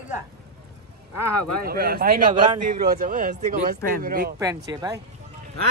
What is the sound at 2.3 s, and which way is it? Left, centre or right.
Speech, centre.